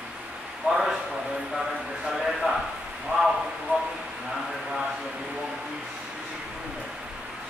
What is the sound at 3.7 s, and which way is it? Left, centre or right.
Speech, right.